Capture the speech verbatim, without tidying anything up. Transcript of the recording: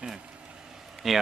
Yeah.